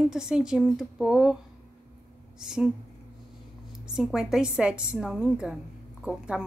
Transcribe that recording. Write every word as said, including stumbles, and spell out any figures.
trinta centímetros por cinquenta e sete, se não me engano. Com o tamanho.